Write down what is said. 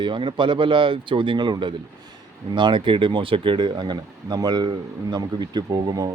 അങ്ങനെ പല പല ചോദ്യങ്ങളുണ്ട് അതിൽ. നാണക്കേട്, മോശക്കേട്, അങ്ങനെ നമുക്ക് വിറ്റ് പോകുമോ?